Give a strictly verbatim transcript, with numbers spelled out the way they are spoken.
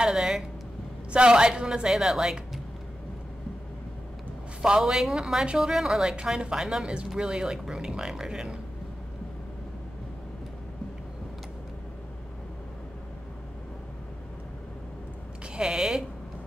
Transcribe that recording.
Out of there. So I just want to say that, like, following my children or, like, trying to find them is really, like, ruining my immersion. Okay.